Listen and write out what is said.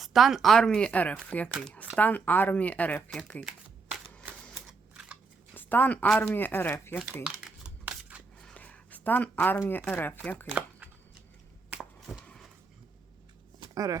Стан армії РФ який? Стан армії РФ який? Стан армії РФ який? Стан армії РФ який? РФ.